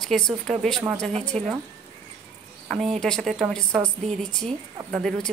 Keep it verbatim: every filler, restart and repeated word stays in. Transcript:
আজকে স্যুপটা বেশ মজা হয়েছিল। আমি এটার সাথে টমেটো সস দিয়ে দিচ্ছি, আপনাদের রুচি।